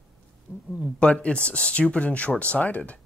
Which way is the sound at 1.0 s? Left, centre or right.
Centre.